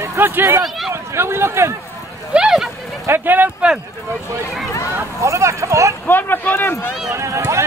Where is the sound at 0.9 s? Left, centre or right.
Right.